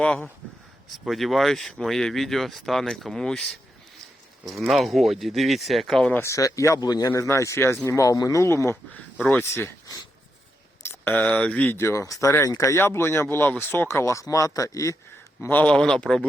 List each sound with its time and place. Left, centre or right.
0.0 s speech: centre
0.9 s speech: centre
4.7 s speech: centre
6.2 s speech: left
7.1 s speech: left
10.8 s speech: left
11.8 s speech: left
15.4 s speech: left
15.6 s speech: centre